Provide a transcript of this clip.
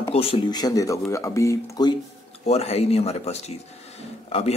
आपको सोल्यूशन देता हूँ, क्योंकि अभी कोई और है ही नहीं हमारे पास चीज़। अभी।